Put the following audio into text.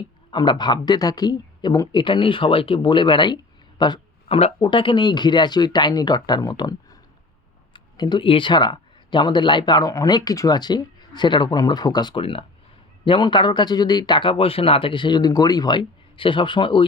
আমরা ভাবতে থাকি এবং এটা নিয়েই সবাইকে বলে বেড়াই বা আমরা ওটাকে নিয়েই ঘিরে আছি ওই টাইনি ডটটার মতন। কিন্তু এছাড়া যে আমাদের লাইফে আরও অনেক কিছু আছে, সেটার উপর আমরা ফোকাস করি না। যেমন কারোর কাছে যদি টাকা পয়সা না থাকে, সে যদি গরিব হয়, সে সবসময় ওই।